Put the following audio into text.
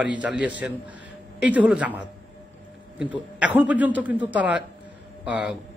জ্বালিয়েছেন, এই তো হলো জামাত। কিন্তু এখন পর্যন্ত কিন্তু তারা